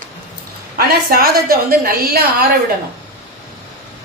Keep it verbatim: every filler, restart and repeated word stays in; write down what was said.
ஆனால் சாதத்தை வந்து நல்லா ஆற விடணும்.